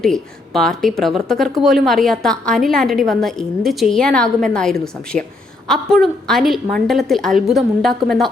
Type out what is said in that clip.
Party പ്രവർത്തകർക്ക് പോലും അറിയാത്ത അനിൽ ആന്റണി വന്ന് എന്ത് ചെയ്യാനാകുമെന്നായിരുന്നു സംശയം. അപ്പോഴും അനിൽ മണ്ഡലത്തിൽ അത്ഭുതമുണ്ടാക്കുമെന്ന